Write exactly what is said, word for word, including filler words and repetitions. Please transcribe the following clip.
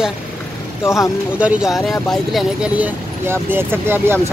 तो हम उधर ही जा रहे हैं बाइक लेने के लिए। ये आप देख सकते हैं, अभी हम।